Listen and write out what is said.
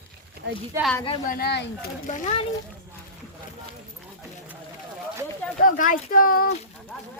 હજી તો આગળ બનાવી છે. બનાવવાની. તો ગાઈસ, તો.